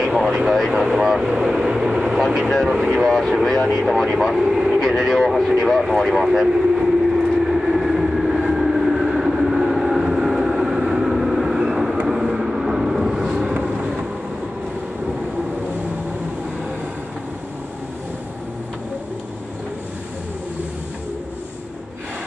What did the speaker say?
お乗り換えいただきます。三軒茶屋の次は渋谷に停まります。池尻大橋には停まりません。